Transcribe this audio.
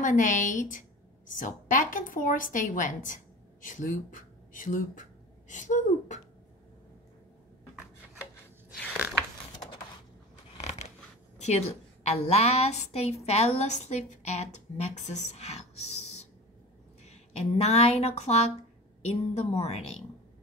Lemonade. So back and forth they went. Shloop, shloop, shloop. Till at last they fell asleep at Max's house. At 9 o'clock in the morning.